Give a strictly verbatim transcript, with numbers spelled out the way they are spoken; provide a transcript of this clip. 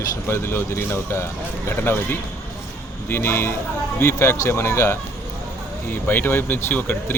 Station పరిధిలో జరిగిన ఒక ఘటన ఇది. దీని బ్రీఫ్ ఫ్యాక్ట్స్ ఏమనగా, ఈ బయట వైపు నుంచి ఒక త్రీ.